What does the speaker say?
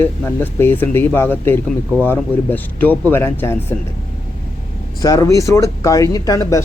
നല്ല സ്പേസ് ഉണ്ട്. ഈ ഭാഗത്തായിരിക്കും മിക്കവാറും ഒരു ബസ് സ്റ്റോപ്പ് വരാൻ ചാൻസ് ഉണ്ട്. സർവീസ് റോഡ് കഴിഞ്ഞിട്ടാണ് ബസ്.